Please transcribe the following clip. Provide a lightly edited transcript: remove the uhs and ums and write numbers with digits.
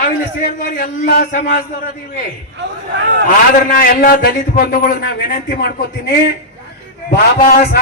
ನಾವಿಲ್ಲಿ ಸೇರಿದವ್ರು ಎಲ್ಲಾ ಸಮಾಜದವ್ರು ಅದೀವಿ. ಆದ್ರೆ ನಾ ಎಲ್ಲಾ ದಲಿತ ಬಂಧುಗಳಿಗೆ ನಾ ವಿನಂತಿ ಮಾಡ್ಕೋತೀನಿ, ಬಾಬಾ.